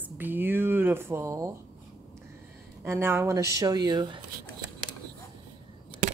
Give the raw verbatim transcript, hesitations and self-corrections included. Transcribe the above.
Beautiful. And now I want to show you.